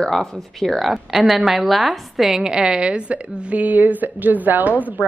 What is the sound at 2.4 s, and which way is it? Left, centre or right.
A woman's voice, centre.